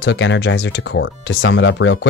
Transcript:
Took Energizer to court. To sum it up real quick,